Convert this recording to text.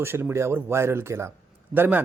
Social मीडियावर viral केला. दरम्यान.